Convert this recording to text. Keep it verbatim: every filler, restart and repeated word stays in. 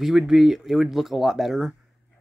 He would be, it would look a lot better.